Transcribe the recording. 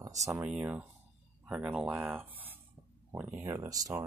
Some of you are going to laugh when you hear this story.